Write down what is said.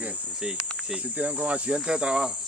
Sí, sí. Sí, tienen con accidente de trabajo.